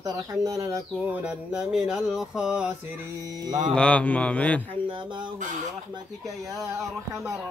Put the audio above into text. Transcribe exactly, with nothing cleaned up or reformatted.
ترحمنا لنكونن من الخاسرين. اللهم آمين. وارحمنا معهم برحمتك يا أرحم.